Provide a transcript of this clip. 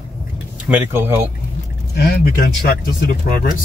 Medical help. And we can track to see the progress.